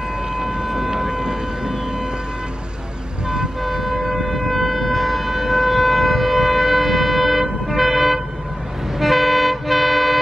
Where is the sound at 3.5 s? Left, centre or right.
Centre.